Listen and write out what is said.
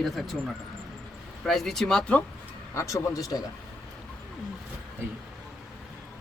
এটা থাকছে ওনাটা। প্রাইস দিচ্ছি মাত্র 850 টাকা। এই।